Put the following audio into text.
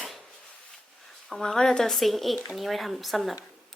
ออกมาก็จะเจอซิงค์อีก อันนี้ไว้ทำสำหรับ